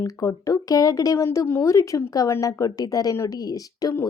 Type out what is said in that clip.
ಕೊಟ್ಟು ಕೆಳಗಡೆ ಒಂದು ಮೂರು ಜುಮ್ಕವನ್ನು ಕೊಟ್ಟಿದ್ದಾರೆ ನೋಡಿ, ಎಷ್ಟು.